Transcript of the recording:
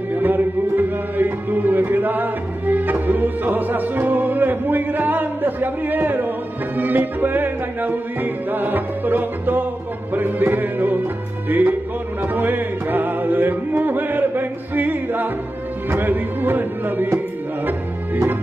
Mi amargura y tuve piedad. Sus ojos azules muy grandes se abrieron, mi pena inaudita pronto comprendieron, y con una mueca de mujer vencida me dijo: es la vida.